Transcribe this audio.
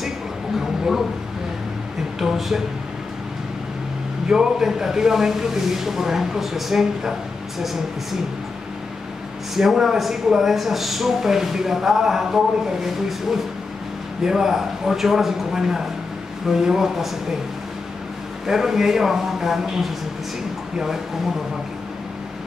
Porque es un volumen. Entonces, yo tentativamente utilizo, por ejemplo, 60, 65. Si es una vesícula de esas súper dilatadas, atónicas, que tú dices, uy, lleva 8 horas sin comer nada, lo llevo hasta 70. Pero en ella vamos a quedarnos con 65 y a ver cómo nos va aquí.